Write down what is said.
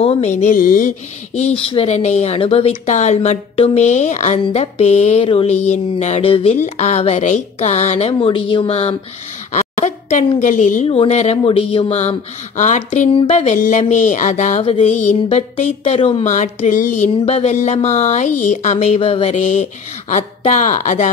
எனில் ஈஸ்வரனை அனுபவித்தால் மட்டுமே அந்த பேரொளியின் நடுவில் அவரை காண முடியுமாம், அகக்கண்களில் உணர முடியுமாம். ஆற்றின்ப வெள்ளமே, அதாவது இன்பத்தை தரும் ஆற்றில் இன்ப வெள்ளமாய் அமைபவரே. அத்தா, அதாவது.